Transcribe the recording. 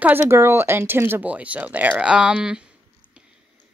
Kai's a girl and Tim's a boy, so there.